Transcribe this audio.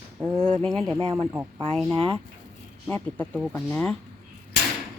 เออ ไม่งั้นเดี๋ยวแมวมันออกไปนะ แม่ปิดประตูก่อนนะ